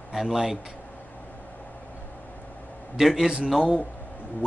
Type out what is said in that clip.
And like, there is no